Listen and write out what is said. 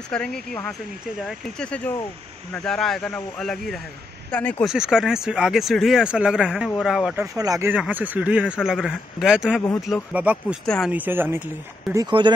करेंगे कि वहाँ से नीचे जाए, नीचे से जो नज़ारा आएगा ना वो अलग ही रहेगा। जाने की कोशिश कर रहे हैं, आगे सीढ़ी है ऐसा लग रहा है, वो रहा वाटरफॉल, आगे जहाँ से सीढ़ी है ऐसा लग रहा है। गए तो हैं बहुत लोग, बाबा पूछते हैं नीचे जाने के लिए, सीढ़ी खोज रहे।